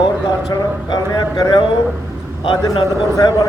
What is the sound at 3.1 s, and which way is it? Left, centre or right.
Speech, left.